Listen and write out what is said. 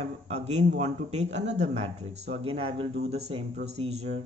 I again want to take another matrix. So again I will do the same procedure.